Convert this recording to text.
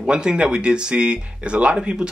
One thing that we did see is a lot of people